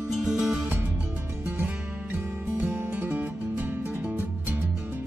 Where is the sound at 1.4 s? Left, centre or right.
Right.